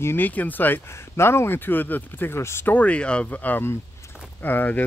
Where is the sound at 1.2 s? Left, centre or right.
Left.